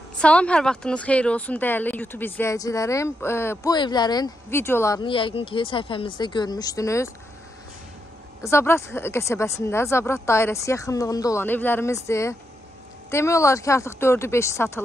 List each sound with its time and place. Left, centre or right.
0.2 s speech: centre
8.4 s speech: centre